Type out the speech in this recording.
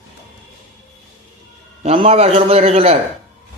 நம்மாழ்வார் சொல்லும்போது என்ன சொல்றார்?